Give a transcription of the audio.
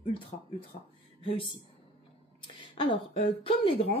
Ultra, ultra réussi. Alors, comme les grandes,